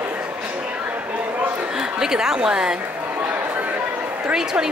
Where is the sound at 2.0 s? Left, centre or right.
Centre.